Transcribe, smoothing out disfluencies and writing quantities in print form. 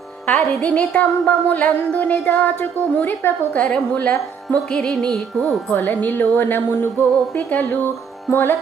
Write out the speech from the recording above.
అరిదిని తంబములందుని దాచుకు మురిపెపు కరముల ముకిరి నీకు కొలనిలోన మును గోపికలు. మొల.